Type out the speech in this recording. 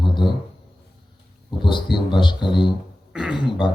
মহোদয়, উপস্থিত বাঁশখালী।